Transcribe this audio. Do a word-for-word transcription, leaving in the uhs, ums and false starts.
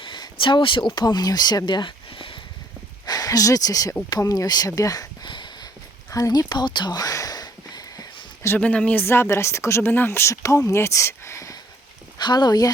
Ciało się upomni o siebie. Życie się upomni o siebie. Ale nie po to, żeby nam je zabrać, tylko żeby nam przypomnieć. Halo,